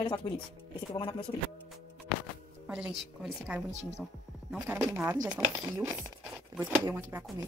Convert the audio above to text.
Olha só que bonitos. Esse aqui eu vou mandar pro meu sobrinho. Olha, gente, como eles ficaram bonitinhos, ó. Não ficaram queimados, já estão frios. Eu vou escolher um aqui pra comer.